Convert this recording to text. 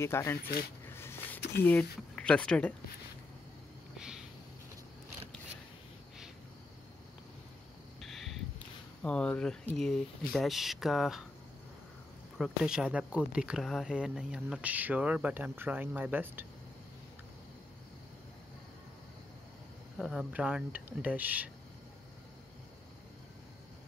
के कारण से ये ट्रस्टेड है। और ये डैश का प्रोडक्ट है, शायद आपको दिख रहा है या नहीं, I am not sure but I am trying my best. Brand Dash.